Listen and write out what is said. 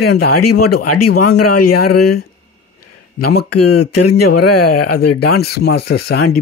அந்த அடி வாங்குற ஆள் யார்? நமக்கு தெரிஞ்ச வர அது டான்ஸ் மாஸ்டர் சாண்டி.